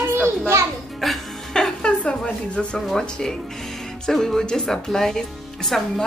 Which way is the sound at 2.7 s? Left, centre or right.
Centre.